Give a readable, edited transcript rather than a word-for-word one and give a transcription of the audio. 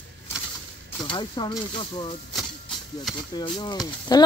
Txawm haib tshaj ne koj xuas tiam tuav tes yog.